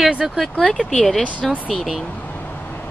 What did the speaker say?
Here's a quick look at the additional seating.